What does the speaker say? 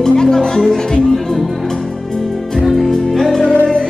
Ya.